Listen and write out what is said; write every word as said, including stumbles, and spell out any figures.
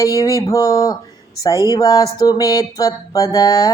విభో సైవాస్తు మే త్వత్పద.